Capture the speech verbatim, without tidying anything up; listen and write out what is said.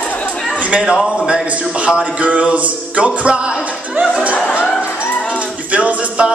He made all the mega super hottie girls go cry. He fills his